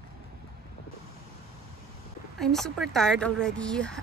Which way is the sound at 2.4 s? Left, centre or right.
Centre.